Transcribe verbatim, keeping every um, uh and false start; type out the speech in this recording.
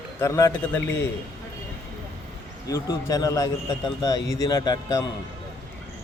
ಕರ್ನಾಟಕದಲ್ಲಿ YouTube channel ಆಗಿರ್ತಕ್ಕಂಥ ಈ ದಿನ ಡಾಟ್ ಕಾಮ್.